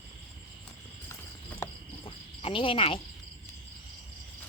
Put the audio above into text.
อันนี้ไทไหน